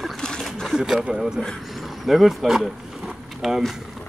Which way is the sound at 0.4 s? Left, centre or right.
Centre.